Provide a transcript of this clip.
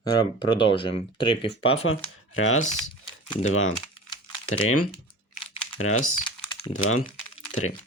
Продовжуємо. Три піф-пафа. Раз, два, три. Раз, два, три.